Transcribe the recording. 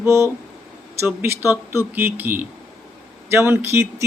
24 তত্ত্ব কি কি? যেমন ক্ষিতি।